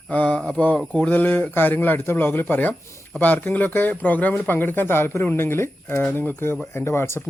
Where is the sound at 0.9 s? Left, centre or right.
Left.